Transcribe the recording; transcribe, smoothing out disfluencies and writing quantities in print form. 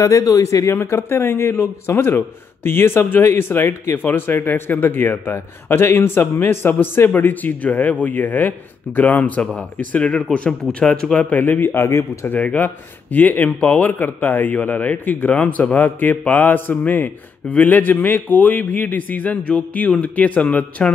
दे दो, इस एरिया में करते रहेंगे ये लोग, समझ रहे हो। तो ये सब जो है इस राइट के, forest right act के अंदर किया जाता है। अच्छा, इन सब में सबसे बड़ी चीज जो है वो ये है ग्राम सभा। इससे रिलेटेड क्वेश्चन पूछा जा चुका है पहले भी, आगे पूछा जाएगा। ये एम्पावर करता है ये वाला राइट कि ग्राम सभा के पास में विलेज में कोई भी डिसीजन जो कि उनके संरक्षण।